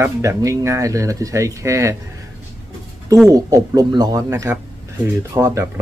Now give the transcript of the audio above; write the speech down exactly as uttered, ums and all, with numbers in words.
แบบง่ายๆเลยเราจะใช้แค่ ตู้อบลมร้อนนะครับคือทอดแบบ